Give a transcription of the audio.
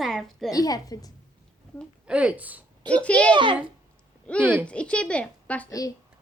Hərfdir? İ hərfidir. 3. 2 3 2 1. Başla. İ.